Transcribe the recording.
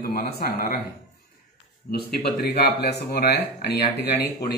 तुम्हाला सांगणार आहे. नुसती पत्रिका आपल्यासमोर आहे आणि या ठिकाणी कोणी.